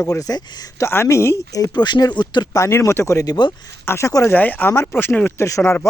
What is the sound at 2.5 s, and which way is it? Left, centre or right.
Speech, left.